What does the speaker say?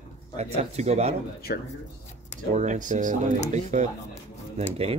Attempt to go battle. Sure. Order into the Bigfoot, and then game.